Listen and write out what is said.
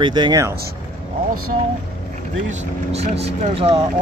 Everything else. Also, these, since there's a